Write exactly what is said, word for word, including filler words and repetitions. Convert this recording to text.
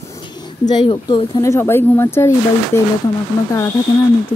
যাই হোক, তো এখানে সবাই ঘুমাচ্ছে, আর এই বাড়িতে এলে তো আমার কোনো তাড়া থাকে না, আমি একটু।